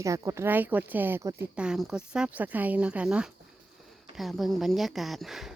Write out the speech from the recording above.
ก็กดไลค์ กดแชร์ กดติดตาม กดซับสไครบ์เนาะค่ะเนาะ ค่ะ เบิ่งบรรยากาศ